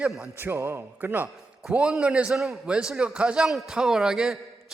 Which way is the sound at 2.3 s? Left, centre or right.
Centre.